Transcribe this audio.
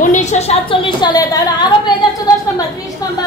1947 সালে। তাহলে আরো পেয়ে যাচ্ছে 10 নম্বর, 30 নম্বর।